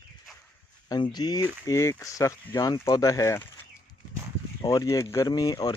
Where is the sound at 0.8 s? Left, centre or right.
Centre.